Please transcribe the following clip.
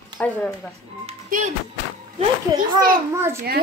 I deserve that. Dude, Look at how much.